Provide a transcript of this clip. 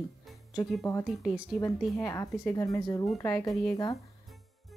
जो कि बहुत ही टेस्टी बनती है। आप इसे घर में ज़रूर ट्राई करिएगा।